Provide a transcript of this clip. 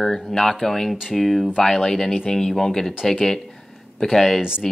Not going to violate anything. You won't get a ticket because